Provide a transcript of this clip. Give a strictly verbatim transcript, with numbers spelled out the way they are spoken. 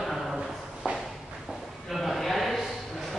Largo plazo. Los materiales, los